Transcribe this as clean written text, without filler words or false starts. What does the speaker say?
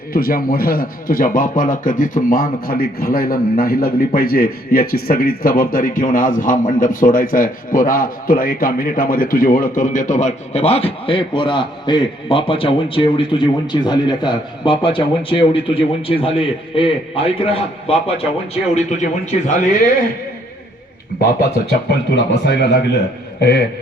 तुझ्यामुळं तुझ्या बापाला कधीच मान खाली घालायला नाही लागली पाहिजे, याची सगळी जबाबदारी घेऊन आज हा मंडप सोडायचा आहे. पोरा, तुला एका मिनिटामध्ये तुझी ओळख करून देतो. बघ, हे बघ, हे पोरा, हे बापाच्या उंची एवढी तुझी उंची झालेली का? बापाच्या उंची एवढी तुझी उंची झाली. ए ऐक रा, बापाच्या उंची एवढी तुझी उंची झाली, बापाचं चप्पल तुला बसायला लागलं. ए.